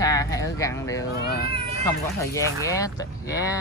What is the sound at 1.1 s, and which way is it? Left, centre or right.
Speech, left.